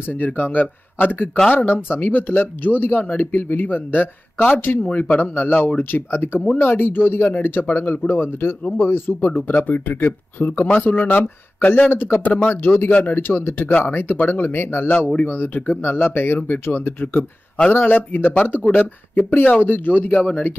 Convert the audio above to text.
செஞ்சிருக்காங்க. அதுக்கு காரணம் சமீபத்தில் ஜோதிகா நடிப்பில் வெளிவந்த காற்றின் மொழி படம் நல்லா ஓடுச்சு. அதுக்கு முன்னாடி ஜோதிகா நடித்த படங்கள் கூட வந்துட்டு ரொம்பவே சூப்பர் டூப்பராக போயிட்டு இருக்கு. சுருக்கமாக சொல்லணும்னா கல்யாணத்துக்கு அப்புறமா ஜோதிகா நடிச்சு வந்துட்டு இருக்க அனைத்து படங்களுமே நல்லா ஓடி வந்துட்டு இருக்கு, நல்லா பெயரும் பெற்று வந்துட்டு இருக்கு. அதனால இந்த படத்து கூட எப்படியாவது ஜோதிகாவை நடிக்க